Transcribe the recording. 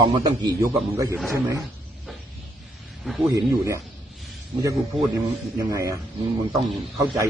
องมาตั้งกี่ยุคอะมึงก็เห็นใช่ไหม กูเห็นอยู่เนี่ย มึงจะกูพูดยังไงอะมึงต้องเข้าใจ